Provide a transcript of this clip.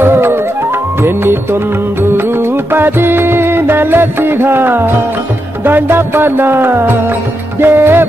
ಎನ್ನಿತೊಂದು ರೂಪದಿ ನೆಲೆಸಿಹ ಗಣಪನ ದೇವ.